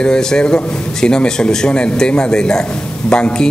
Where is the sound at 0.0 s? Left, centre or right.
Centre.